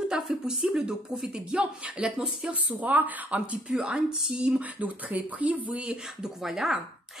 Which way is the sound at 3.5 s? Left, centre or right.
Right.